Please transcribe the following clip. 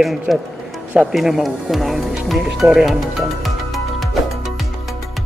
Sá tinan mak ukun an, nia istória hanesan.